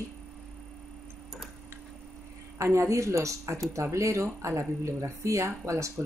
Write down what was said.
Añadirlos a tu tablero, a la bibliografía o a las